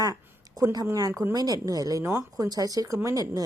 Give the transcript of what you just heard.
คุณทำงานคุณไม่เหน็ดเหนื่อยเลยเนาะคุณใช้ชีวิตคุณไม่เหน็ดเหนื่อย